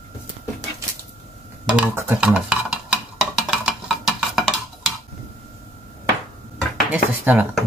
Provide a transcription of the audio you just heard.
よーくかき混ぜ。で、そしたら、